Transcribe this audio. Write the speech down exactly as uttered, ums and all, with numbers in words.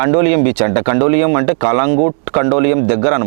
కండోలియం beach అంటే కండోలియం అంటే కలంగుట్ కండోలియం దగ్గర.